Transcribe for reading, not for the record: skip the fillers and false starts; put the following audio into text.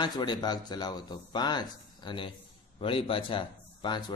5 વડે ભાગ ચલાવો તો 5 અને વળી પાછા 5.